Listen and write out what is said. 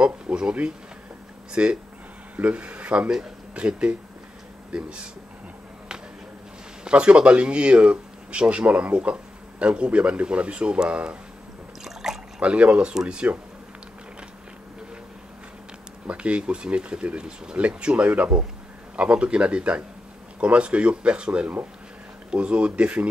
Aujourd'hui, c'est le fameux traité de Nice. Parce que bato balingi changement na mboka, un groupe ya bandeko na biso balingi bazwa solution, bakei kosigner traité de Nice wana. Lecture na yo d'abord, avant tokende na détail, comment est-ce que yo personnellement ozo définir?